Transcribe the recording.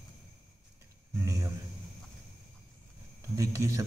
नियम। तो देखिए सब।